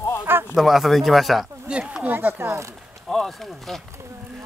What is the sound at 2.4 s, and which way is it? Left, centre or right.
Speech, right.